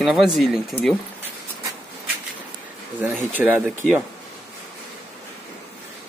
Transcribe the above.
Na vasilha, entendeu? Fazendo a retirada aqui, ó.